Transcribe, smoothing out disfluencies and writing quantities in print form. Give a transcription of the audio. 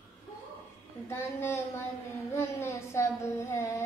धन मन धन सब है।